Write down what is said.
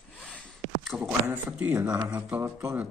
Kato, kun eihän näistä tiedä, näähän saattaa olla toinen.